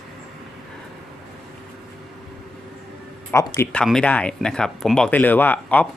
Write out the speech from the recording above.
Off grid ทำไม่ได้นะครับ ผมบอกได้เลยว่า off